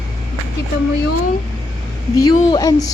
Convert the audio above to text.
Makikita mo yung view and